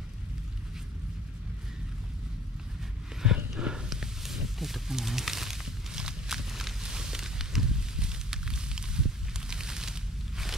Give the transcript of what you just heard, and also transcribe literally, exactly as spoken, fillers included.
Tiếp tục các bạn.